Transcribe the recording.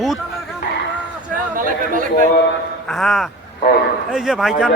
হ্যাঁ, এই যে ভাইজান।